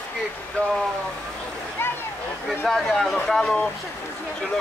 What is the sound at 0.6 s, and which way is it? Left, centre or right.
Speech, centre.